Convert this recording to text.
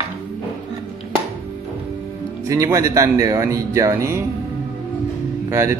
Sini pun ada tanda warna hijau ni. Kalau ada.